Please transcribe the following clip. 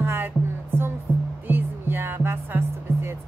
Halten zum diesem Jahr. Was hast du bis jetzt